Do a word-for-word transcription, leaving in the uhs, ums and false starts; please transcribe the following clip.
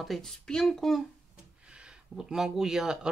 Смотреть спинку. Вот могу я.